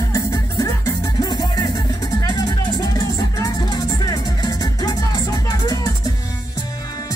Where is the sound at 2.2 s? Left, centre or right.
Centre.